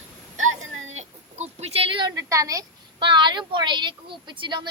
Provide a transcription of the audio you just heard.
എന്താണ് കുപ്പിച്ചെല്ലി കൊണ്ടിട്ടാണ്. അപ്പൊ ആരും പുഴയിലേക്ക് കുപ്പിച്ചിലൊന്നും.